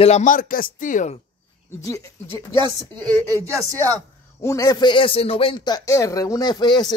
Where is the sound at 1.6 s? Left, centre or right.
Centre.